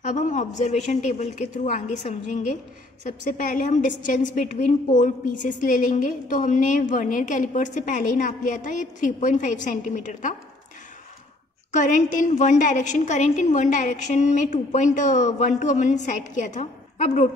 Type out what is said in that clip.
अब हम observation table के थ्रू आगे समझेंगे। सबसे पहले हम distance between pole pieces ले लेंगे। तो हमने वर्नियर कैलिपर से पहले ही नाप लिया था, ये 3.5 सेंटीमीटर था। Current in one direction, current in one direction में 2.12 हमने सेट किया था। अब।